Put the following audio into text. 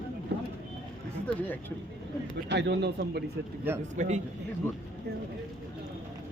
This is the way actually. But I don't know, somebody said to go this way. It is good.